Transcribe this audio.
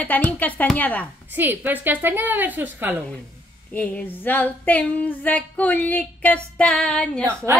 Tenim castanyada. Sí, però és castanyada versus Halloween. És el temps de collir castanyes. No,